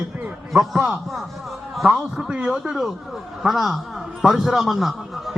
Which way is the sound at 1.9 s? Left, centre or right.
Centre.